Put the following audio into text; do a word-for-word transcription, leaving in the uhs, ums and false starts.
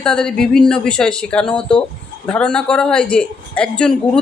তাদের বিভিন্ন বিষয় শেখানো হতো। ধারণা করা হয় যে একজন গুরু।